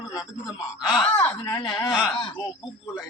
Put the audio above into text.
நடக்குதம்மா. அதனால உன் பூக்குள்ள.